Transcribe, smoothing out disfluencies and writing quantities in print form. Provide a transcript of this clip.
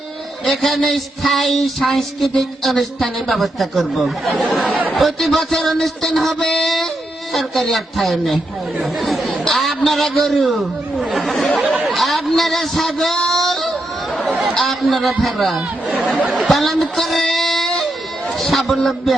এখানে স্থায়ী সাংস্কৃতিক অনুষ্ঠানের ব্যবস্থা করব। প্রতি বছর অনুষ্ঠান হবে সরকারি অর্থায়নে। আপনারা গরু, আপনারা ছাগল, আপনারা ভেড়া পালন করে স্বাবলম্বী।